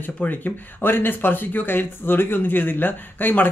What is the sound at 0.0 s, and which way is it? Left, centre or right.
Speech, left.